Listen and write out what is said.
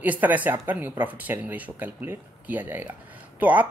इस तरह से आपका new profit sharing ratio calculate किया जाएगा। तो आप